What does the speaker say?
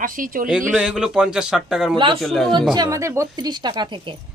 80, 40। এগুলো 50-60 টাকার মধ্যে চলে আসবে। হচ্ছে আমাদের 32 টাকা থেকে।